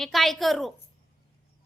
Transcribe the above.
मी काय करू?